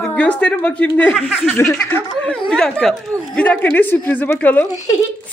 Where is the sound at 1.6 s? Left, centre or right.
Left.